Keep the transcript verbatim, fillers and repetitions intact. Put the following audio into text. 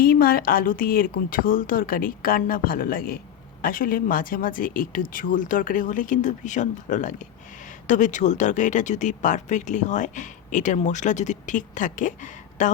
ডিম আর আলু দিয়ে এরকম ঝোল তরকারি কার না ভালো লাগে। আসলে মাঝে মাঝে একটু ঝোল তরকারি হলে কিন্তু ভীষণ ভালো লাগে। তবে ঝোল তরকারিটা যদি পারফেক্টলি হয়, এটার মশলা যদি ঠিক থাকে, তাহলে।